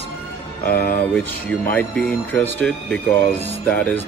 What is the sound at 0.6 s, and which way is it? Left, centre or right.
Speech, left.